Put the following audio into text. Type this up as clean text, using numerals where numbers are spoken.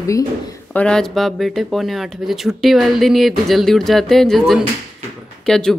भी। और आज बाप बेटे 7:45 बजे, छुट्टी वाले दिन ये इतनी जल्दी उठ जाते हैं, जिस दिन क्या चुप।